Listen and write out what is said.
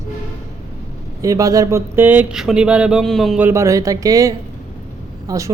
এই বাজার প্রত্যেক শনিবার এবং মঙ্গলবার হয়ে থাকে। আসুন।